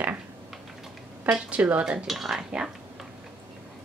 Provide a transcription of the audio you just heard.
There. Better too low than too high, yeah?